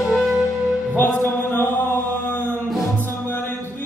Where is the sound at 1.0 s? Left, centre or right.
Left.